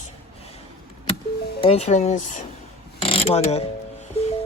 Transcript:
El frenimiz manuel.